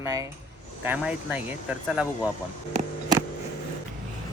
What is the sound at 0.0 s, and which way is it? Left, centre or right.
Speech, centre.